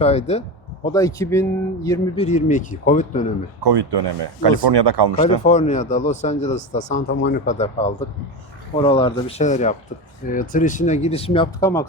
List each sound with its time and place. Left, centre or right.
0.0 s speech: centre
3.6 s speech: right
5.2 s speech: centre